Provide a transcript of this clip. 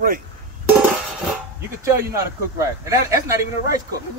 Right. You can tell you know how to cook rice. And that's not even a rice cooker.